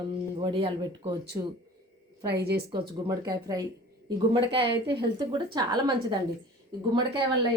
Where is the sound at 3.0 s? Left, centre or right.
Centre.